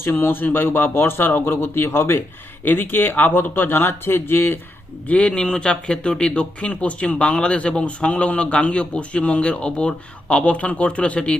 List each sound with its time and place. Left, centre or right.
0.0 s speech: left
5.0 s speech: centre